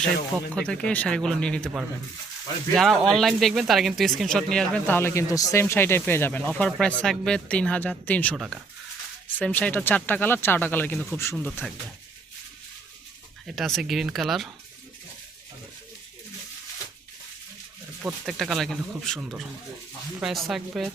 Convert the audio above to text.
পক্ষ থেকে শাড়িগুলো নিয়ে নিতে পারবেন। যারা অনলাইন দেখবেন তারা কিন্তু স্ক্রিনশট নিয়ে আসবেন, তাহলে কিন্তু সেম শাড়িটাই পেয়ে যাবেন। অফার প্রাইস থাকবে 3300 টাকা। সেম শাড়িটা চারটা কালার, চারটা কালার কিন্তু খুব সুন্দর থাকবে। এটা আছে গ্রিন কালার, প্রত্যেকটা কালার কিন্তু খুব সুন্দর। প্রাইস থাকবে।